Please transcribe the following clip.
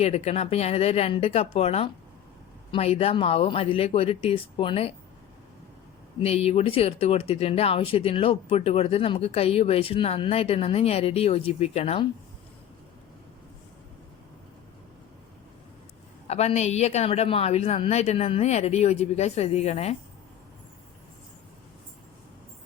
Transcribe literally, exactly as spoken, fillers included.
എടുക്കണം. അപ്പോൾ ഞാനിത് രണ്ട് കപ്പോളം മൈദ മാവും അതിലേക്ക് ഒരു ടീസ്പൂണ് നെയ്യ് കൂടി ചേർത്ത് കൊടുത്തിട്ടുണ്ട്. ആവശ്യത്തിനുള്ള ഉപ്പിട്ട് കൊടുത്തിട്ട് നമുക്ക് കൈ ഉപയോഗിച്ചിട്ട് നന്നായിട്ട് തന്നെ ഒന്ന് ഞെരടി യോജിപ്പിക്കണം. അപ്പോൾ ആ നെയ്യൊക്കെ നമ്മുടെ മാവിൽ നന്നായിട്ട് തന്നെ ഒന്ന് ഞെരടി യോജിപ്പിക്കാൻ ശ്രദ്ധിക്കണേ.